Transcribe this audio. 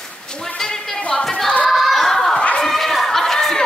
공을 때릴 때 그 앞에서.